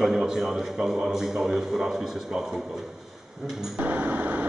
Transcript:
Zskladňovací nádrž kalu a nový kalový hospodářství se skládkou kalu.